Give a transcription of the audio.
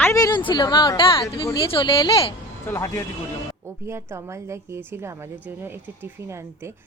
আর balloon ছিল মা ওটা, তুমি নিয়ে চলে এলে। চল হাঁটি হাঁটি করি আমরা। অভি আর তমালদা গিয়েছিল আমাদের জন্য একটু টিফিন আনতে।